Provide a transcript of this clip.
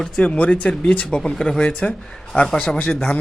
মরিচের বীজ বপন করা হয়েছে, আর পাশাপাশি ধান।